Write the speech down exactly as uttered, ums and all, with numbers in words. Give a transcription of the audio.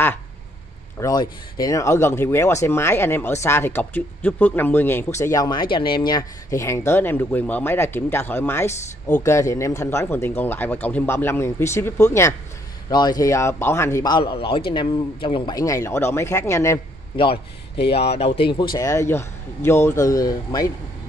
Rồi thì anh em ở gần thì ghé qua xem máy, anh em ở xa thì cọc giúp Phước năm mươi ngàn, Phước sẽ giao máy cho anh em nha. Thì hàng tới anh em được quyền mở máy ra kiểm tra thoải mái, ok thì anh em thanh toán phần tiền còn lại và cộng thêm ba mươi lăm ngàn phí ship giúp Phước nha. Rồi thì uh, bảo hành thì bao lỗi cho anh em trong vòng bảy ngày, lỗi đổi máy khác nha anh em. Rồi thì uh, đầu tiên Phước sẽ vô, vô từ máy.